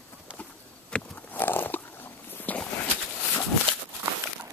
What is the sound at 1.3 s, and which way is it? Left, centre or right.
Biting, left.